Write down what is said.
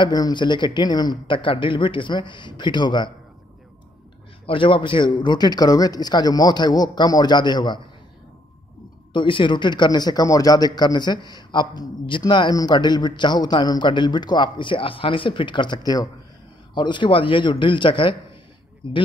mm से लेकर 10 mm तक का ड्रिल बिट इसमें फिट होगा। और जब आप इसे रोटेट करोगे तो इसका जो माउथ है वो कम और ज़्यादा होगा। तो इसे रोटेट करने से, कम और ज़्यादा करने से आप जितना mm का ड्रिल बिट चाहो उतना mm का ड्रिल बिट को आप इसे आसानी से फिट कर सकते हो। और उसके बाद ये जो ड्रिल चक है, ड्रिल।